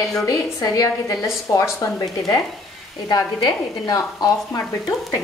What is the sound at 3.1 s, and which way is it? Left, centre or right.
A woman's voice, left.